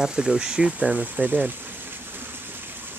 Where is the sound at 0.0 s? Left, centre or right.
Centre; by 1.5 s right.